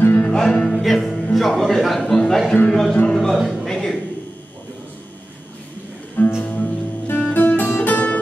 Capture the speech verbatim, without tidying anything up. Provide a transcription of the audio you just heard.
Right? Yes, sure. Okay. Thank you very much. All the best. Thank you.